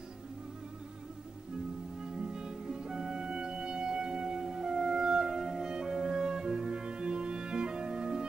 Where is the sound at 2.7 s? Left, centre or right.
Centre.